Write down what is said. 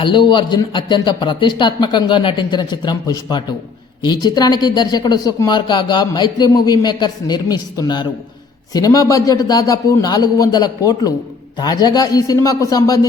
అల్లు అర్జున్ అత్యంత ప్రతిష్టాత్మకంగా నటించిన చిత్రం పుష్ప 2. ఈ చిత్రానికి దర్శకుడు సుకుమార్ కాగా మైత్రి మూవీ మేకర్స్ నిర్మిస్తున్నారు. సినిమా బడ్జెట్ దాదాపు 400 కోట్లు. తాజాగా ఈ సినిమాకు సంబంధించి.